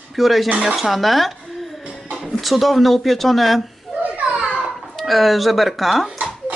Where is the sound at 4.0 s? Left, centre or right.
Right.